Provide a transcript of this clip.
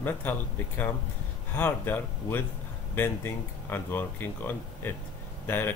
Metal become harder with bending and working on it.